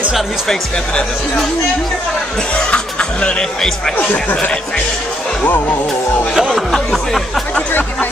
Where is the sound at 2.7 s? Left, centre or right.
Left.